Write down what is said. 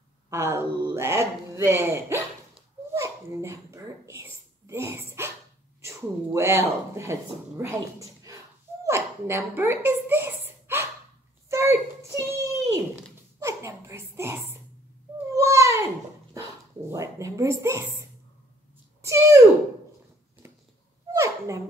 11. What number is this? 12. That's right. What number is this? 13. What number is this? 1. What number is this? 2. What number